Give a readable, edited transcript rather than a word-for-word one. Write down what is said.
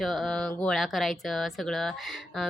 गोळा करायचं सगळं.